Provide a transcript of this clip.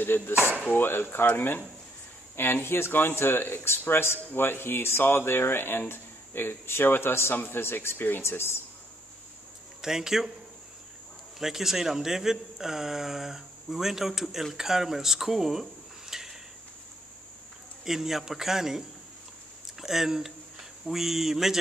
Visited the school El Carmen, and he is going to express what he saw there and share with us some of his experiences. Thank you. Like you said, I'm David. We went out to El Carmel School in Yapacani, and we